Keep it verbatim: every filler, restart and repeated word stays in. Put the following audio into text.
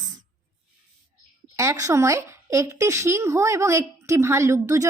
এক সময় একটি সিংহ এবং একটি ভাল্লুক দুজন।